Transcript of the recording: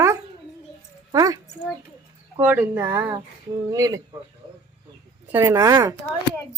కోడి ఉందా? నీళ్ళు సరేనా?